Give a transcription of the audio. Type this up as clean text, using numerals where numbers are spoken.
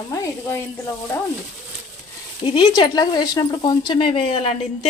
ఇదిగో ఇందులో కూడా ఉంది. ఇది చెట్లకు వేసినప్పుడు కొంచెమే వేయాలండి, ఇంతే.